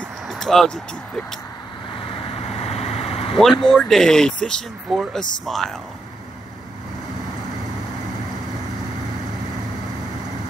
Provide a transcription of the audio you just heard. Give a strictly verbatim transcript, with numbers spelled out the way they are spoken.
The clouds are too thick. One more day fishing for a smile.